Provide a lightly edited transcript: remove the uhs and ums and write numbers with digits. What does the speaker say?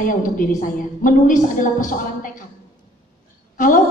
Untuk diri saya. Menulis adalah persoalan tekad. Kalau